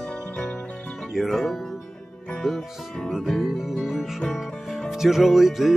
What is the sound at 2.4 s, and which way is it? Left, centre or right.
Speech, centre.